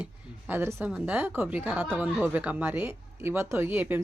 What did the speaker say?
ಅದ್ರ ಸಂಬಂಧ ಕೊಬ್ಬರಿ ಖಾರ ತೊಗೊಂಡು ಹೋಗ್ಬೇಕಮ್ಮ ರೀ. ಇವತ್ತು ಹೋಗಿ APMC.